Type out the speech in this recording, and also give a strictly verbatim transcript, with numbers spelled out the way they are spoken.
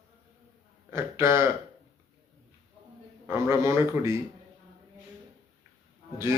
একটা আমরা মনে করি যে।